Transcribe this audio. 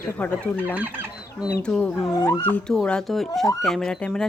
Photo তুললাম, কিন্তু যেহেতু ওরা তো সব ক্যামেরা ট্যামেরা।